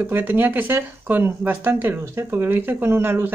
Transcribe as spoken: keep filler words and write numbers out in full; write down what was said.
Porque tenía que ser con bastante luz, ¿eh? Porque lo hice con una luz.